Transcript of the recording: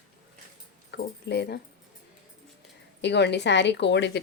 Code లేదా? ఇగోండి sari code ఇది.